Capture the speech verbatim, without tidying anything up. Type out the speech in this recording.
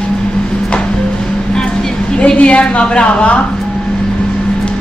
Vedi Emma, brava?